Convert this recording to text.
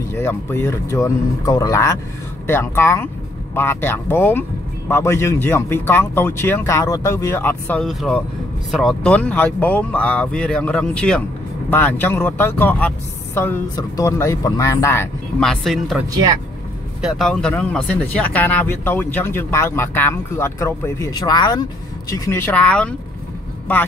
និយាយអំពីរថយន្តកូរ៉ូឡាទាំងកង់បាទទាំងបូមបាទបើយើងនិយាយអំពីកង់តូចជាងការរត់ទៅវាអត់សូវស្រទន់ហើយបូមវារាងរឹងជាងបាទអញ្ចឹងរត់ទៅក៏អត់សូវស្រទន់អីប៉ុន្មានដែរម៉ាស៊ីនត្រជាក់តកតងទៅនឹងម៉ាស៊ីនត្រជាក់កាលណាវាតូចអញ្ចឹងយើងបើកមួយកាំគឺអត់គ្រប់ពេលភាគច្រើនជិះគ្នាច្រើនបាទ។